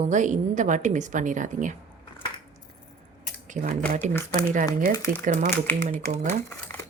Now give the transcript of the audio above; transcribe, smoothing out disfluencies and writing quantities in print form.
இந்த வாட்டி மிஸ் பண்ணிடாதீங்க, ஓகேவா? இந்த வாட்டி மிஸ் பண்ணிடாதீங்க. சீக்கிரமாக புக்கிங் பண்ணிக்கோங்க.